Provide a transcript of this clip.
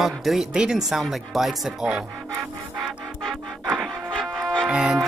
They didn't sound like bikes at all. And